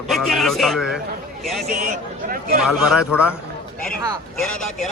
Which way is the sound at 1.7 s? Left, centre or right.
Right.